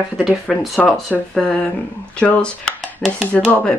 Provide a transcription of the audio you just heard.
For the different sorts of drills. This is a little bit